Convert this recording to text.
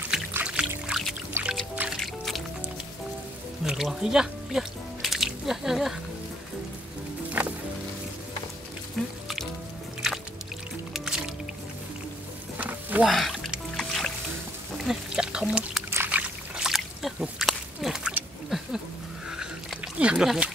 នៅរស់យ៉ាយ៉ាយ៉ាយ៉ាយ៉ាវ៉ានេះចាក់ធំមកយ៉ាយ៉ា។